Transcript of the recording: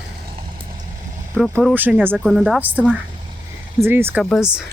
Про порушення законодавства. Зрізка без.